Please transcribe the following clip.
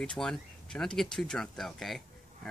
Each one. Try not to get too drunk though, okay?